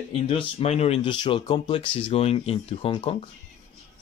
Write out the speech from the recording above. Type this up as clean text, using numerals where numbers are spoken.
Minor industrial complex is going into Hong Kong.